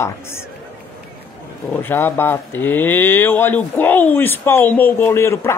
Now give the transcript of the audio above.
Já bateu, olha o gol, espalmou o goleiro pra